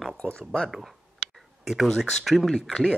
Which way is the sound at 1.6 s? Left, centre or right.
Centre.